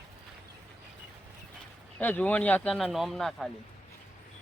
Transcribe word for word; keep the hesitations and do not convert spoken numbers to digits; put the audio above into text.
એ જુવણી આચારના નોમ ના ખાલી.